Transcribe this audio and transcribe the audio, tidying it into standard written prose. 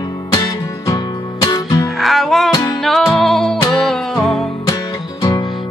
I wanna know.